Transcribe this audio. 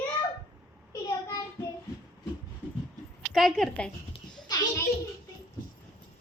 Video काढते. काय करताय? काय नाही.